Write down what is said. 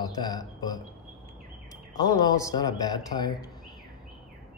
About that, but all in all, it's not a bad tire.